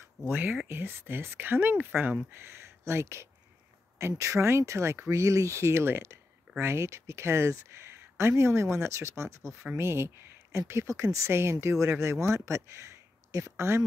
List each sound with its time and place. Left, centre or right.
0.3 s speech: right